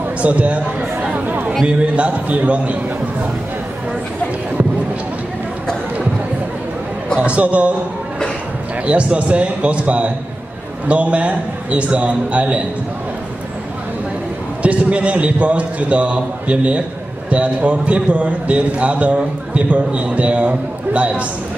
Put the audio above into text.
So that we will not be lonely. So the saying goes by, no man is an island. This meaning refers to the belief that all people need other people in their lives.